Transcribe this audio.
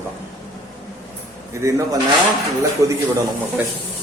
இது இன்னும் கொஞ்ச நேரம் நல்லா கொதிக்க விடணும் மக்களே.